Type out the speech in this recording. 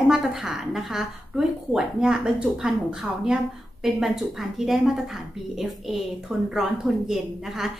มาตรฐานนะคะ ด้วยขวดเนี่ยบรรจุภัณฑ์ของเขาเนี่ยเป็นบรรจุภัณฑ์ที่ได้มาตรฐาน BFA ทนร้อนทนเย็นนะคะ